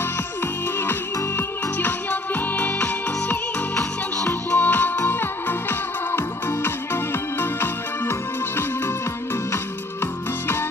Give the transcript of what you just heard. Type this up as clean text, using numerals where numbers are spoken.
你就要变心，像时光难倒回，我只有在你。